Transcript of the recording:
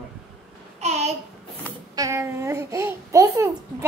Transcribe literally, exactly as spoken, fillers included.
It's, um, this is.